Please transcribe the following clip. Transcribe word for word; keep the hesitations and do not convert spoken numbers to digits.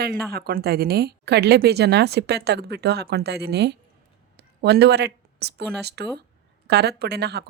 ಎಳ್ಳನ್ನ ಹಾಕ್ಕೊಳ್ತಾ ಇದ್ದೀನಿ. ಕಡಲೆ ಬೀಜನ ಸಿಪ್ಪೆ ತೆಗೆದ್ಬಿಟ್ಟು ಹಾಕ್ಕೊಳ್ತಾ ಇದ್ದೀನಿ. ಒಂದೂವರೆ ಸ್ಪೂನಷ್ಟು ಖಾರದ ಪುಡಿನ ಹಾಕೊ.